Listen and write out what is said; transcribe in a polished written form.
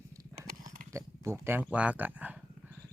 แต่ปลูกแตงกวากะ